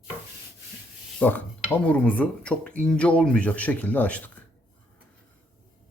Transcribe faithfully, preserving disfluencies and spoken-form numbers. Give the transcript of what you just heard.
Bakın, hamurumuzu çok ince olmayacak şekilde açtık.